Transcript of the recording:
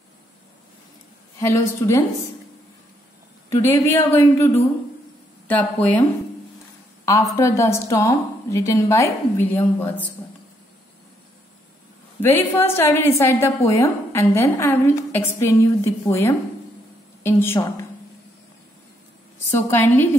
Hello students, today we are going to do the poem After the Storm written by William Wordsworth. Very first I will recite the poem and then I will explain you the poem in short. So kindly